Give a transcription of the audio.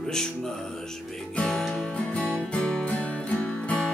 Christmas begin.